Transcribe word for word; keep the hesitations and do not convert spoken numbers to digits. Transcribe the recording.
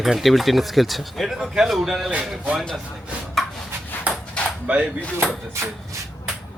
এখানে table tennis খেলছে। এটা তো খেলো উঠানে লাগে, পয়েন্ট আছে নাকি? ভাই ভিডিও করতেছে।